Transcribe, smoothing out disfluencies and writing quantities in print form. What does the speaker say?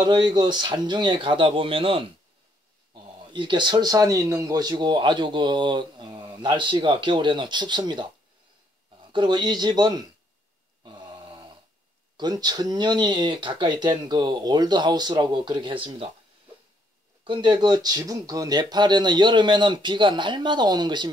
그 산중에 가다 보면은 이렇게 설산이 있는 곳이고 아주 날씨가 겨울에는 춥습니다. 그리고 이 집은 근 1000년이 가까이 된 그 old house라고 그렇게 했습니다. 근데 그 집은 그 네팔에는 여름에는 비가 날마다 오는 것입니다.